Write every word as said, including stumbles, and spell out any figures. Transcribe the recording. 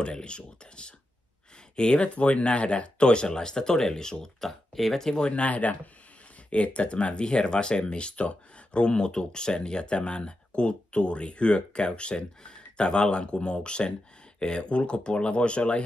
Todellisuutensa. He eivät voi nähdä toisenlaista todellisuutta. Eivät he voi nähdä, että tämän vihervasemmisto rummutuksen ja tämän kulttuurihyökkäyksen tai vallankumouksen ulkopuolella voisi olla.